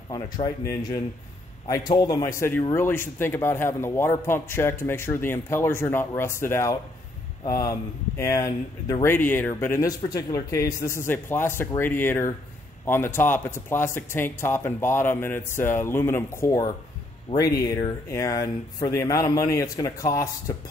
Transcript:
On a Triton engine, I told them, I said, you really should think about having the water pump checked to make sure the impellers are not rusted out, and the radiator. But in this particular case, this is a plastic radiator on the top. It's a plastic tank top and bottom, and it's aluminum core radiator. And for the amount of money it's going to cost to